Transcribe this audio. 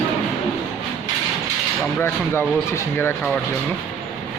আমরা এখন যাবো হচ্ছে সিঙ্গারা খাওয়ার জন্য।